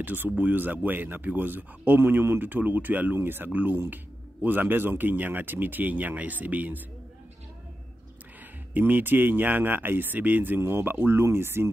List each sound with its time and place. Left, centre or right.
0.0 s speech: right
8.7 s speech: right